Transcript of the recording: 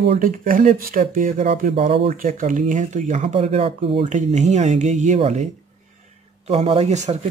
Voltage पहले step पे अगर आपने 12 वोल्ट चेक कर लिए हैं तो यहाँ पर अगर आपके वोल्टेज नहीं आएंगे ये वाले, तो हमारा ये सर्किट।